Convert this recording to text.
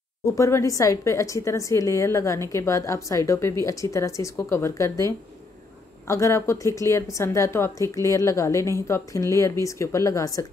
ऊपर वाली साइड पे अच्छी तरह से लेयर लगाने के बाद आप साइडों पे भी अच्छी तरह से इसको कवर कर दें। अगर आपको थिक लेयर पसंद है तो आप थिक लेयर लगा लें, नहीं तो आप थिन लेयर भी इसके ऊपर लगा सकते।